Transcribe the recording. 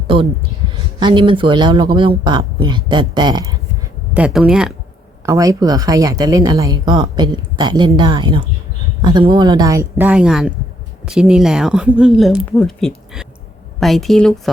ต้น อันนี้มันสวยแล้วเราก็ไม่ต้องปรับไงแต่ตรงเนี้ยเอาไว้เผื่อใครอยากจะเล่นอะไรก็ไปแตะเล่นได้เนาะ สมมติว่าเราได้งาน ชิ้นนี้แล้ว เริ่มพูดผิด ไปที่ลูกศ